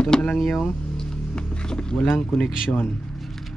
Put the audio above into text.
Ito na lang yung walang connection.